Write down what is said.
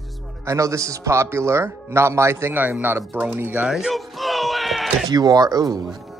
I know this is popular. Not my thing. I am not a brony, guys. You blew it! If you are, ooh.